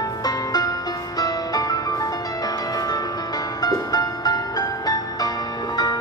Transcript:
(no speech)